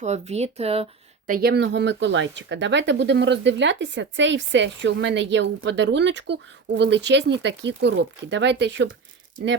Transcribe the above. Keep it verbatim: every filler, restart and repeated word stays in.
Від таємного Миколайчика. Давайте будемо роздивлятися це і все, що в мене є у подаруночку, у величезній такій коробці. Давайте, щоб не